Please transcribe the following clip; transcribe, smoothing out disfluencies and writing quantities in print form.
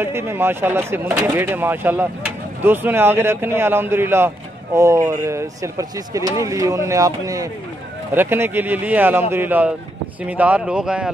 में माशाल्लाह से मुंदी भेड़ है माशाल्लाह। दोस्तों ने आगे रखनी है अल्हम्दुलिल्लाह, और सेल परचेज के लिए नहीं ली, उन्होंने अपने रखने के लिए लिए है अल्हम्दुलिल्लाह। ज़मींदार लोग हैं।